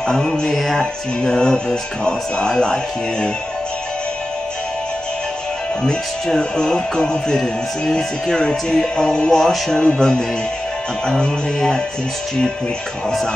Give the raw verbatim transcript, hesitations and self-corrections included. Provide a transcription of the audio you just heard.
Only acting nervous 'cause I like you. A mixture of confidence and insecurity all wash over me. I'm only acting stupid 'cause I